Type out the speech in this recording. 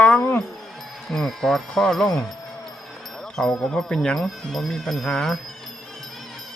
ง กอดข้อลง เฒ่าก็บ่เป็นหยังบ่มีปัญหา